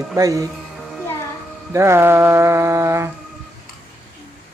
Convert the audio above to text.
Baik. Ya. Dah.